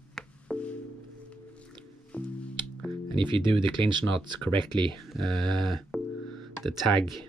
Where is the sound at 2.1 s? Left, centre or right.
Centre.